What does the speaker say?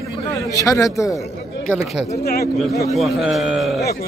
شحال هاد قال لك هذا؟ قال لك.